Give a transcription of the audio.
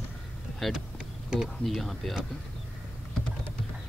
Head को यहाँ पे आप।